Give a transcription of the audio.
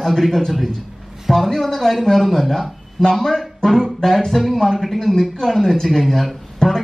Agriculture region. പറഞ്ഞു വന്ന കാര്യം വേറൊന്നുമല്ല, നമ്മൾ ഒരു ഡയറക്ട് സെല്ലിംഗ് മാർക്കറ്റിംഗിൽ നിൽക്കുകയാണെന്ന് വെച്ച് കഴിഞ്ഞാൽ പ്രൊഡക്റ്റ്.